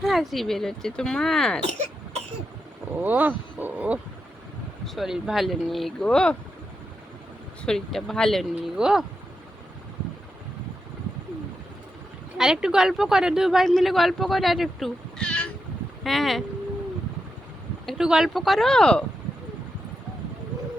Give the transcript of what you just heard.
হাসি বেরোচ্ছে তোমার। ও ও, শরীর ভালো নেই গো, শরীরটা ভালো নেই গো। আর একটু গল্প করো, দু ভাই মিলে গল্প করো আর একটু। হ্যাঁ, একটু গল্প করো।